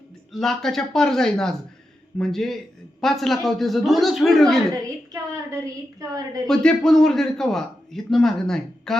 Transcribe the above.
लाखाच्या पार जाईन आज, म्हणजे 5 लाखावर त्याचं दोनच व्हिडिओ गेले. इतक्या ऑर्डरी, इतक्या ऑर्डरी. पण ते पण ऑर्डर कवा इथनं मागं नाही का.